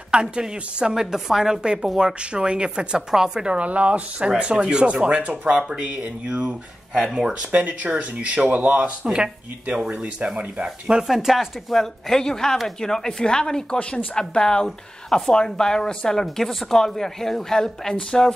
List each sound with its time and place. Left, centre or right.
0.1 s a woman's voice: centre
3.5 s speech: right
5.5 s a woman's voice: centre
5.8 s speech: right
6.9 s speech: centre
7.2 s speech: right
11.1 s speech: centre
11.7 s speech: centre